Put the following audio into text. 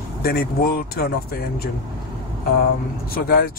then it will turn off the engine. So guys,